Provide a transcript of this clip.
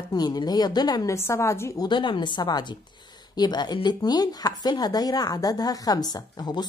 اتنين، اللي هي ضلع من السبعة دي وضلع من السبعة دي. يبقى الاتنين هقفلها دايرة عددها 5 اهو. بص.